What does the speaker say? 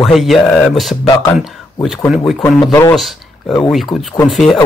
مهيأ مسبقا ويكون مدروس ويكون فيه.